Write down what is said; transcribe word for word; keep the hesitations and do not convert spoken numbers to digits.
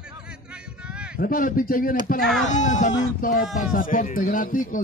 Prepara el pitcher y viene para el lanzamiento, pasaporte gratis.